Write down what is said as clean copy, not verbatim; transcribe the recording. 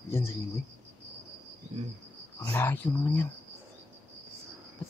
Diyan sa inyo, boy. Ang layo naman yan. Ba't